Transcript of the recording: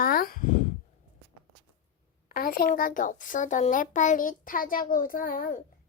아, 생각이 없어졌네. 빨리 타자고 우선.